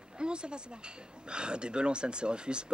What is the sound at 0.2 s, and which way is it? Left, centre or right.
Speech, right.